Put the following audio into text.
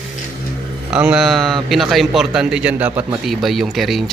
Ang pinaka-importante dyan, dapat matibay yung carrying.